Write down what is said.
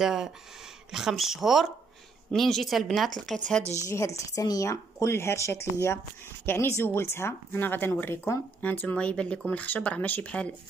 ال5 شهور. منين جيت البنات لقيت هاد الجهة التحتانيه كلها رشات ليا، يعني زولتها. أنا غادا نوريكم، هانتوما يبان لكم الخشب راه ماشي بحال.